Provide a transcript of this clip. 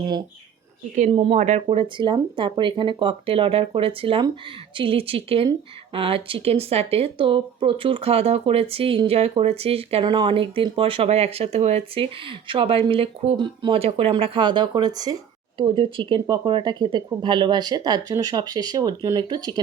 Chicken momo order করেছিলাম। তারপর এখানে ককটেল অর্ডার করেছিলাম, chilli chicken, chicken সাটে। তো প্রচুর খাওয়া দাওয়া করেছি, এনজয় করেছি, কেননা অনেক দিন পর সবাই একসাথে হয়েছি, সবাই মিলে খুব মজা করে আমরা খাওয়া দাওয়া করেছি। তোজো চিকেন পকোড়াটা খেতে খুব ভালোবাসে, তার জন্য সব শেষে ওর জন্য একটু চিকেন।